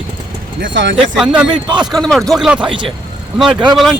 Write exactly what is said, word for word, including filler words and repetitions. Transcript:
ને સાંજે એક પંદર મિનિટ પાસ કરીને અડધો કલાક થાય છે. અમારા ઘરવાળાને.